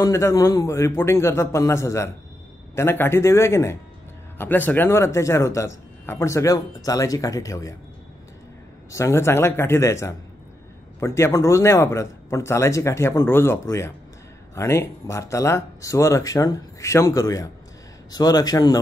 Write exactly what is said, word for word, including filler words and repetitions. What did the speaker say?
नेतात म्हणून रिपोर्टिंग करतात पन्नास हजार, त्यांना काठी देऊया की नाही? आपल्या सगळ्यांवर अत्याचार होतात, आपण सगळ्या चालायची काठी ठेवूया. संघ चांगला काठी द्यायचा, पण ती आपण रोज नाही वापरत, पण चालायची काठी आपण रोज वापरूया आणि भारताला स्वरक्षण क्षम करूया. स्वरक्षण.